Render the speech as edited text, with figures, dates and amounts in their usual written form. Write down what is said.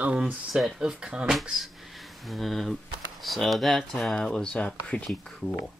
Own set of comics. So that was pretty cool.